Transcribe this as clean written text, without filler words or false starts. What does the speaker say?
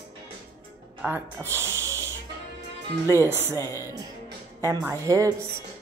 Listen. And my hips.